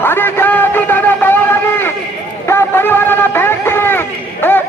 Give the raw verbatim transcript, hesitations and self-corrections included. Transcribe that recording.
आणि ज्या अजितदादा पवारांनी त्या परिवाराला भेट दिली. एक.